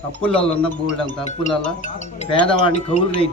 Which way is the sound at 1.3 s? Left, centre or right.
Left.